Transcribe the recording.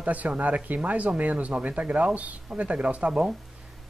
Rotacionar aqui mais ou menos 90 graus, 90 graus está bom.